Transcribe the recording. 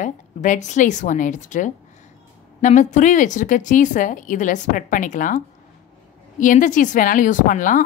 Bread slice ஒன்று எடுத்துகிட்டு நம்ம துருவி வச்சுருக்க சீஸை இதில் ஸ்ப்ரெட் பண்ணிக்கலாம். எந்த சீஸ் வேணாலும் யூஸ் பண்ணலாம்.